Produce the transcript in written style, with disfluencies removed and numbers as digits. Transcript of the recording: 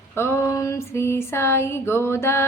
Om Shri Sai Goda.